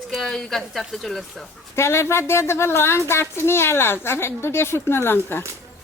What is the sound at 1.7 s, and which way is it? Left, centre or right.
A woman's voice, left.